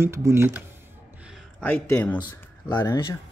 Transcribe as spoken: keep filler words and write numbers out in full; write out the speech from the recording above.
Muito bonito. Aí temos laranja.